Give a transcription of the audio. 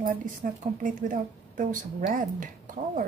Salad is not complete without those red color.